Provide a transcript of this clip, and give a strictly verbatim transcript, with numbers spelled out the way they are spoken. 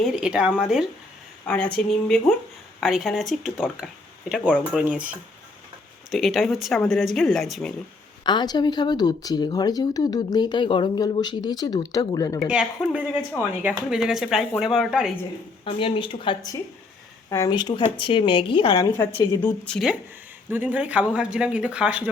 এটা আমাদের, আর আছে নিম বেগুন, আর এখানে আছে একটু তরকা, এটা গরম করে নিয়েছি। তো এটাই হচ্ছে আমাদের আজকের লাঞ্চ মেনু। আজ আমি খাবো দুধ চিড়ে। ঘরে যেহেতু দুধ নেই তাই গরম জল বসিয়ে দিয়েছি, দুধটা গুলে নেব। এখন বেজে গেছে অনেক, এখন বেজে গেছে প্রায় পৌনে বারোটা। আর এই যে আমি আর মিষ্টু খাচ্ছি, মিষ্টু খাচ্ছে ম্যাগি আর আমি খাচ্ছি এই যে দুধ চিড়ে। দুদিন ধরেই খাবো ভাবছিলাম, কিন্তু খাওয়ার সুযোগ।